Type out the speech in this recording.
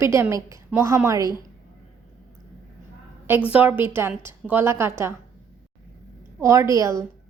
Epidemic, মহামারী। এক্সরবিট্যান্ট, গলাকাটা। অর্ডিয়াল।